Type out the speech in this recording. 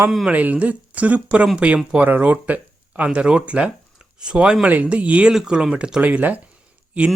சுவாமிமலையிலேருந்து திருப்புறம்பயம் போகிற ரோட்டு, அந்த ரோட்டில் சுவாமிமலையிலேருந்து 7 கிலோமீட்டர் தொலைவில்.